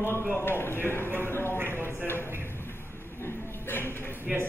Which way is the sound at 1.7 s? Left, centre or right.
Left.